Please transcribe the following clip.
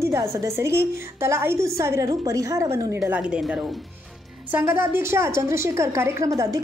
ಸದಸ್ಯರಿಗೆ ತಲಾ 5,000 ರು ಪರಿಹಾರವನ್ನು ನೀಡಲಾಗಿದೆ ಎಂದರು. ಸಂಘದ ಅಧ್ಯಕ್ಷ ಚಂದ್ರಶೇಖರ್ ಕಾರ್ಯಕ್ರಮದ.